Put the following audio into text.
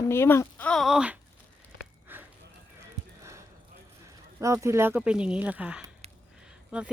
นี้มั่งโอ้ย รอบที่แล้วก็เป็นอย่างนี้แหละค่ะ รอบ